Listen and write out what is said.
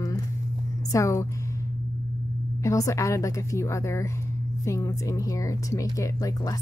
So I've also added like a few other things in here to make it like less